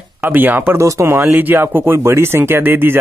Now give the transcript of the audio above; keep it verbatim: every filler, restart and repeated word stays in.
अब यहाँ पर दोस्तों मान लीजिए आपको कोई बड़ी संख्या दे दी जाए।